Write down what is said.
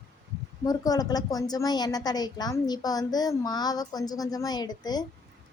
முறுக்கு உலக்கில் கொஞ்சமாக எண்ணெய் தடவிக்கலாம். இப்போ வந்து மாவை கொஞ்சம் கொஞ்சமாக எடுத்து.